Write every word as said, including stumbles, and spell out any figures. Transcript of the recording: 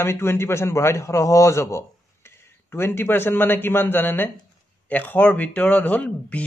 আমি twenty percent বঢ়াই সহজ হ'ব। টুৱেণ্টি পাৰ্চেণ্ট মানে কিমান জানেনে? এশৰ ভিতৰত হ'ল বিছ।